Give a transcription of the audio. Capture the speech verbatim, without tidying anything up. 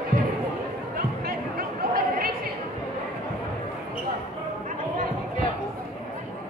Be careful.